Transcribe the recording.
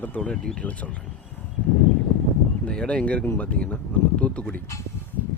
இடத்தோட டீட்டெயிலை சொல்கிறேன். இந்த இடம் எங்கே இருக்குன்னு பார்த்தீங்கன்னா நம்ம தூத்துக்குடி.